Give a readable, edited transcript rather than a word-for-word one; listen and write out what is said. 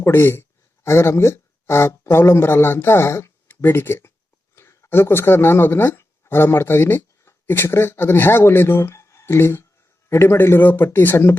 ಕೊಡಿ, ಆಗ ನಮಗೆ ಆ ಪ್ರಾಬ್ಲಮ್ ಬರಲ್ಲ ಅಂತ ಬೇಡಿಕೆ. ಅದಕ್ಕೋಸ್ಕರ ನಾನು ಅದನ್ನು ಫಾಲೋ ಮಾಡ್ತಾಯಿದ್ದೀನಿ ವೀಕ್ಷಕರೇ. ಅದನ್ನು ಹೇಗೆ ಹೊಲಿಯೋದು? ಇಲ್ಲಿ ರೆಡಿಮೇಡಲ್ಲಿರೋ ಪಟ್ಟಿ ಸಣ್ಣ.